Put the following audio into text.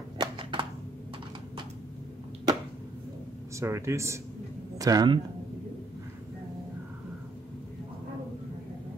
So it is 10.